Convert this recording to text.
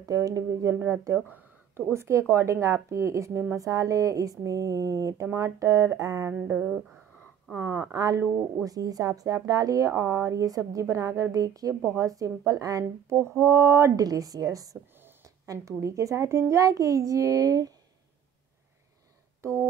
हो, इंडिविजुअल बनाते हो, तो उसके अकॉर्डिंग आप इसमें मसाले, इसमें टमाटर एंड आलू उसी हिसाब से आप डालिए और ये सब्ज़ी बनाकर देखिए, बहुत सिंपल एंड बहुत डिलीशियस एंड पूड़ी के साथ एंजॉय कीजिए। तो।